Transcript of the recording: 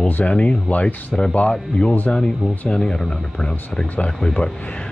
Eoulsan lights that I bought. Eoulsan, I don't know how to pronounce that exactly, but